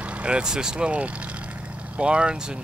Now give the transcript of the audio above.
And it's this little barns and